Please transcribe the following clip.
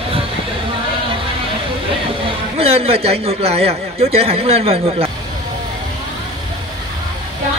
Lên và chạy ngược lại à. Chú chạy thẳng lên và ngược lại.